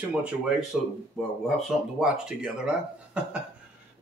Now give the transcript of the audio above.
Too much away, so well, we'll have something to watch together, huh?